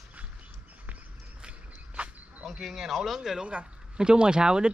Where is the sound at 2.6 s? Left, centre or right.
Centre.